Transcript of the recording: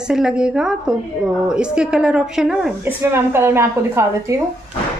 ऐसे लगेगा। तो इसके कलर ऑप्शन है मैम? इसमें मैम कलर मैं आपको दिखा देती हूँ।